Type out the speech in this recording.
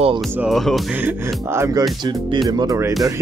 So I'm going to be the moderator.